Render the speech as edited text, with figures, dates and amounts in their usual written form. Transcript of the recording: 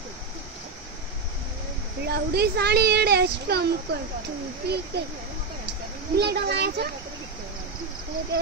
लौडी साणी। Blade लगाएछ।